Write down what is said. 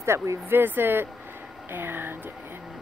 That we visit and in